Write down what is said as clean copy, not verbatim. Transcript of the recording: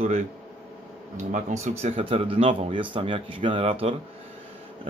Który ma konstrukcję heterodynową, jest tam jakiś generator.